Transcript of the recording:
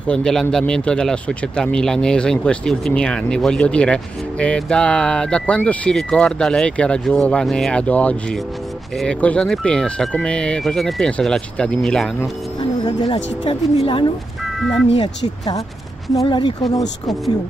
Dell'andamento della società milanese in questi ultimi anni? Voglio dire, da quando si ricorda lei che era giovane ad oggi, cosa ne pensa? Cosa ne pensa della città di Milano? Allora, della città di Milano, la mia città, non la riconosco più.